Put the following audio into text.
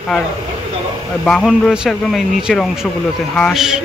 আর বাহন রয়েছে একদম এই নিচের অংশগুলোতে, হাঁস।